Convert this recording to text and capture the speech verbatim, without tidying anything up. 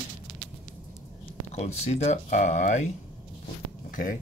Consider I, okay.